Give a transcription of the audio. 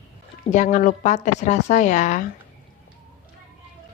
Jangan lupa tes rasa ya.